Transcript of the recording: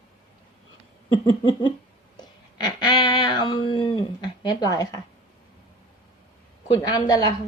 อ่ะอ้าม อ่ะเรียบร้อยค่ะ คุณอ้ำได้ละ